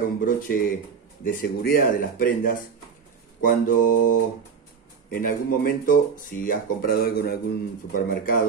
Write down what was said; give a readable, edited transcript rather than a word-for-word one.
Un broche de seguridad de las prendas cuando en algún momento, si has comprado algo en algún supermercado.